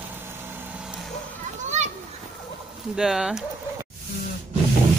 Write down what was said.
Да.